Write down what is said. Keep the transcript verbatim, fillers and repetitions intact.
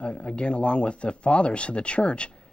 again, along with the fathers of the church,